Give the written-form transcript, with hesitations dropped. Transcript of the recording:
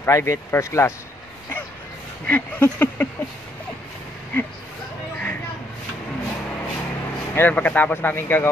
Private first class. Ngayon pagkatapos namin gagawa.